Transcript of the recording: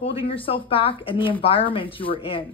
Holding yourself back and the environment you were in.